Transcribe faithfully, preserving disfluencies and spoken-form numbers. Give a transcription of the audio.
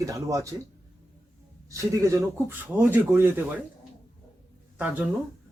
ঢালু আছে সেদিকে যেন খুব সহজে গড়িয়ে যেতে পারে, তার জন্য।